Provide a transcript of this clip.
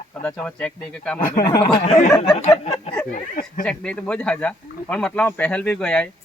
કદાચ હવે ચેક દે કે કામ ચેક દે તો બહુ જ હાજા, પણ મતલબ પહેલ બી ગયા.